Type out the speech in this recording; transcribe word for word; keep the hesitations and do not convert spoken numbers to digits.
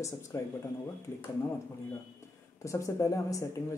Subscribe button होगा, click करना मत भूलिएगा। तो सबसे पहले हमें सेटिंग में।